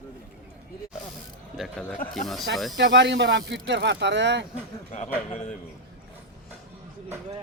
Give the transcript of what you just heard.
দেখা যাক কি মাছ হয়। চারটা বাড়ি মারাম পিঠের পাতারে।